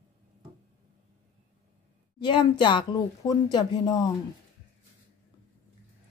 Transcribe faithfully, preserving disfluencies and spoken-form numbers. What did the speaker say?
แยมจากลูกพรุนจ้ะพี่น้อง